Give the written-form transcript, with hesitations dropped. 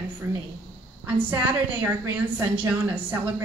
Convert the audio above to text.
For me. On Saturday, our grandson Jonah celebrated.